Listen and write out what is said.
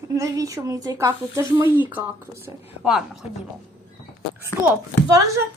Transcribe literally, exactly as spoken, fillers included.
Навіщо мені цей кактус? Це ж мої кактуси. Ладно, ходімо. Стоп! Зараз же.